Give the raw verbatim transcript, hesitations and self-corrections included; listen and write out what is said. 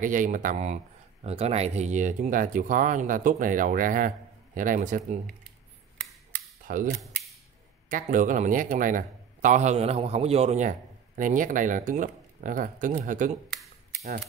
Cái dây mà tầm cỡ này thì chúng ta chịu khó chúng ta tuốt này đầu ra ha. Thì ở đây mình sẽ thử cắt được là mình nhét trong đây nè, to hơn là nó không không có vô đâu nha. Anh em nhét ở đây là cứng lắm, đó, cứng hơi cứng ha.